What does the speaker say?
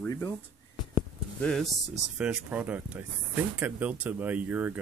Rebuilt. This is the finished product. I think I built it about a year ago.